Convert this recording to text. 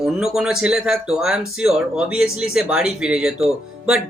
অন্য কোনো ছেলে থাকতো, I am sure obviously সে বাড়ি ফিরে যেত, বাট।